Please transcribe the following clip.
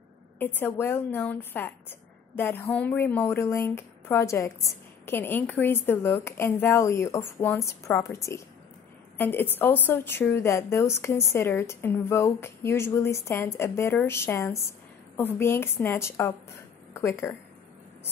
It's a well-known fact that home remodeling projects can increase the look and value of one's property. And it's also true that those considered en vogue usually stand a better chance of being snatched up quicker.